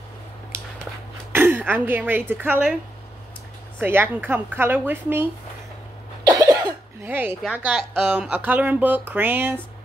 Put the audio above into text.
I'm getting ready to color, so y'all can come color with me. Hey, if y'all got a coloring book, crayons,